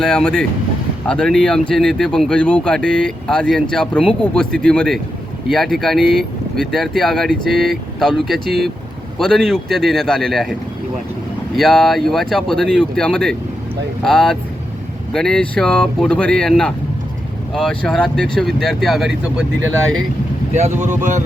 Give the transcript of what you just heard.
यामध्ये आदरणीय आमचे नेते पंकजभाऊ काटे आज यांच्या प्रमुख उपस्थितीमध्ये या ठिकाणी विद्यार्थी आघाडीचे तालुक्याची पदनियुक्त्या देण्यात आलेल्या आहेत. या युवाच्या पदनियुक्त्यामध्ये आज गणेश पोटभरे यांना शहराध्यक्ष विद्यार्थी आघाडीचं पद दिलेलं आहे. त्याचबरोबर.